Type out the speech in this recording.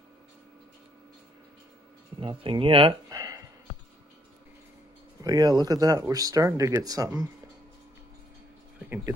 Nothing yet. But yeah, look at that. We're starting to get something. If I can get